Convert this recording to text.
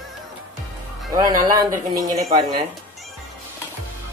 எவ்வளோ நல்லா வந்திருக்கு நீங்களே பாருங்க.